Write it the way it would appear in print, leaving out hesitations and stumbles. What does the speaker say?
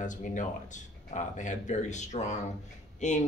As we know it. They had very strong